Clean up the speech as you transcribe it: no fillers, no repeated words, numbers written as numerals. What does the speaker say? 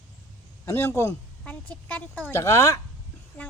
Ano yan, Kong? Pansit canton. Tsaka? Ng